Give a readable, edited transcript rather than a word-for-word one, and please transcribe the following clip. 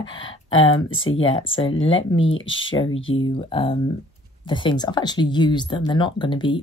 So yeah, so let me show you the things. I've actually used them. They're not going to be